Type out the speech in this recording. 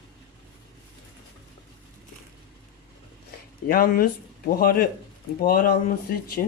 Yalnız buhar alması için.